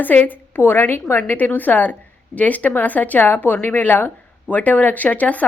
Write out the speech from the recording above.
तसेच पौराणिक मान्यतेनुसार ज्येष्ठ मासाच्या पौर्णिमेला वटवृक्षाच्या.